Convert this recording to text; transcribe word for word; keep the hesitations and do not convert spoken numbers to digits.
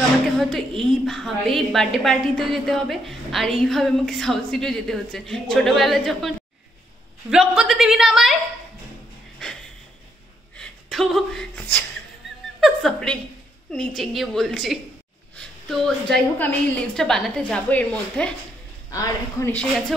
আমাকে হয়তো এইভাবেই বার্থডে পার্টিতেও যেতে হবে, আর এইভাবে আমাকে সাউথ সিটিও যেতে হচ্ছে। ছোটোবেলায় যখন ব্লগ করতে দিবি না আমায়, তো সরি নিচে গিয়ে বলছি। তো যাই হোক, আমি এই লেন্সটা বানাতে যাবো এর মধ্যে। আর এখন এসে গেছে।